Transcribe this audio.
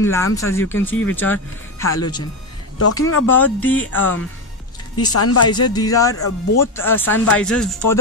Lamps, as you can see, which are halogen. Talking about the sunvisor, these are both sun visors. For the